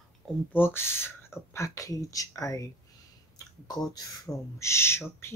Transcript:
unbox a package I got from Shopee.